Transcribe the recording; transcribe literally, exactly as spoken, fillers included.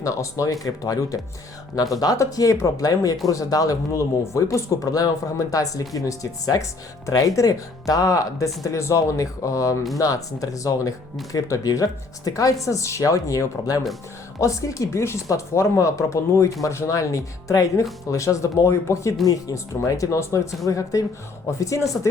На основі криптовалюти. На додаток тієї проблеми, яку розглядали в минулому випуску, проблема фрагментації ліквідності C E X, трейдери та децентралізованих е, на централізованих криптобіржах стикаються з ще однією проблемою. Оскільки більшість платформ пропонують маржинальний трейдинг лише за допомогою похідних інструментів на основі цифрових активів, офіційна статистика.